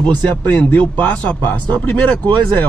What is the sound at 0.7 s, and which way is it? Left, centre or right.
Speech, left.